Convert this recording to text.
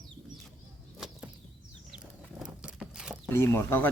รีหมดเขาก็